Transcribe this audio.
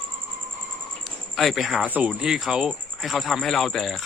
เอ้ยไปหาศูนย์ที่เขาให้เขาทำให้เราแต่